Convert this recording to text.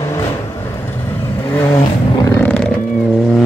(no speech)